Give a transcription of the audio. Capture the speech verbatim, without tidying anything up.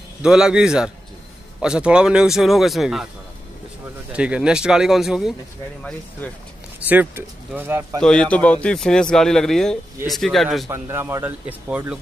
दो लाख बीस हज़ार। अच्छा, थोड़ा बहुत नेगोशिएबल होगा इसमें भी। हाँ, थोड़ा नेगोशिएबल हो जाएगा। ठीक है, नेक्स्ट गाड़ी कौन सी होगी? नेक्स्ट गाड़ी हमारी स्विफ्ट। स्विफ्ट। दो हज़ार तो ये तो बहुत ही फिनिश गाड़ी लग रही है। इसकी क्या? पंद्रह model, sport look.